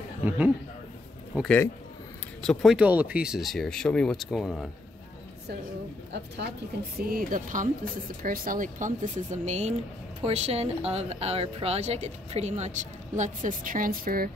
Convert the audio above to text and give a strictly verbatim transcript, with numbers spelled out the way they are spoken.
Mm-hmm. Okay. So point to all the pieces here. Show me what's going on. So up top you can see the pump. This is the peristaltic pump. This is the main portion of our project. It pretty much lets us transfer.